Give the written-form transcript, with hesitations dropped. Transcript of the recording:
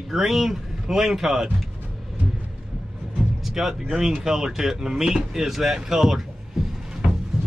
Green lingcod. It's got the green color to it, and the meat is that color.